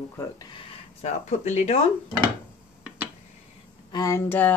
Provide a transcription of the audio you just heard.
Cooked. So I'll put the lid on and